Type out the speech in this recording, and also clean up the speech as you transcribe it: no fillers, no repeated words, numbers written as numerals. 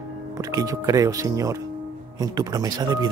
Porque yo creo, Señor, en tu promesa de vida.